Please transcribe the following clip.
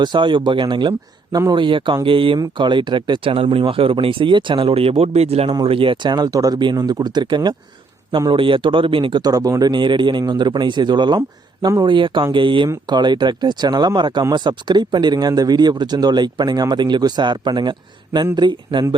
விவசாய உபகரணங்களும் நம்மளுடைய காங்கேயம் காலை டிராக்டர் சேனல் மூலியமாக விற்பனை செய்ய சேனலுடைய போர்ட் பேஜில் நம்மளுடைய சேனல் தொடர்பு எண் வந்து கொடுத்துருக்கேங்க. நம்மளுடைய தொடர்பு எண்ணுக்கு தொடர்பு கொண்டு நேரடியாக நீங்கள் வந்து விற்பனை செய்து கொள்ளலாம். நம்மளுடைய காங்கேயம் காலை டிராக்டர் சேனலை மறக்காமல் சப்ஸ்கிரைப் பண்ணிடுங்க. இந்த வீடியோ பிடிச்சிருந்தோ லைக் பண்ணுங்கள், மற்றவங்களுக்கு ஷேர் பண்ணுங்கள். நன்றி நண்பர்.